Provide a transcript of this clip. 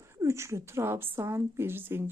Üçlü trabzan, bir zincir.